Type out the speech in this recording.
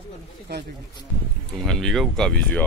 ꯇꯨꯡꯍꯟꯕꯤꯒ ꯎꯀꯥꯕꯤꯁꯨ ꯌꯥꯎ꯫